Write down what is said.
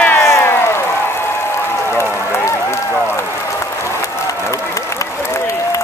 He's gone, baby. He's gone. Nope.